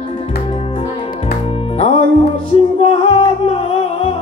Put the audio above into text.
당신과 나.